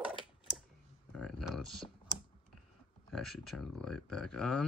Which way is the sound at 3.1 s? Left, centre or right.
Centre.